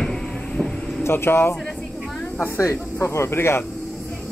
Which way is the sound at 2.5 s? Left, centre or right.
Left.